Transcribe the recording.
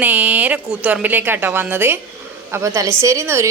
നേരെ കൂത്തുപറമ്പിലേക്കാട്ടോ വന്നത്. അപ്പോൾ തലശ്ശേരിയിൽ നിന്ന് ഒരു